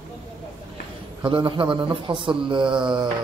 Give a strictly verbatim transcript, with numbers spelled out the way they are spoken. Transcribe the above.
هلا نحن بدنا نفحص.